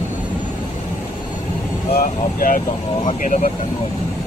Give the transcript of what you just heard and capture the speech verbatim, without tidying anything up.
啊，后壁的段路较过了要干我。